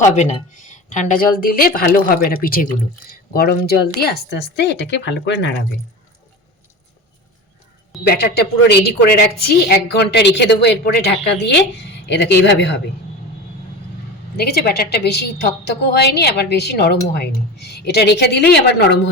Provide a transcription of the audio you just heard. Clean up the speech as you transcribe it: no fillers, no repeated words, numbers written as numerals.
হবে না, ঠান্ডা জল দিলে ভালো হবে না পিঠেগুলো। গরম জল দিয়ে আস্তে আস্তে এটাকে ভালো করে নাড়াবে। ব্যাটারটা পুরো রেডি করে রাখছি, 1 ঘন্টা রেখে দেবো, এরপরে ঢাকা দিয়ে। এটাকে এইভাবে হবে, দেখেছো ব্যাটারটা বেশি থকথকও হয়নি, আবার বেশি নরমও হয়নি। এটা রেখে দিলেই আবার নরম।